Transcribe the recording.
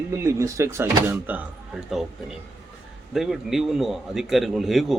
ಎಲ್ಲೆಲ್ಲಿ ಮಿಸ್ಟೇಕ್ಸ್ ಆಗಿದೆ ಅಂತ ಹೇಳ್ತಾ ಹೋಗ್ತೀನಿ. ದಯವಿಟ್ಟು ನೀವು ಅಧಿಕಾರಿಗಳು ಹೇಗೂ.